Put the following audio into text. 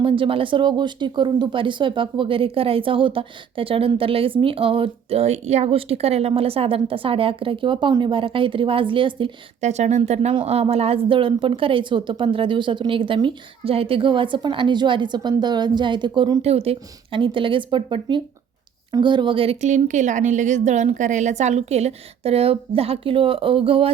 म्हणजे मला सर्व गोष्टी करून दुपारी स्वयंपाक वगैरे करायचा होता. त्याच्यानंतर लगेच मी या गोष्टी करायला मला साधारणतः 11:30 किंवा 11:45 काहीतरी वाजले असतील. त्याच्यानंतर ना मला आज दळण पण करायचं होतं. 15 दिवसातून एकदा मी जे आहे ते गव्हाचं पण आणि ज्वारीचं पण दळण जे आहे ते करून ठेवते. आणि ते लगेच पटपट मी घर वगैरे क्लीन केलं आणि लगेच दळण करायला चालू केलं. तर 10 किलो गहू.